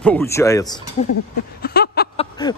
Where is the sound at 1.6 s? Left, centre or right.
Left.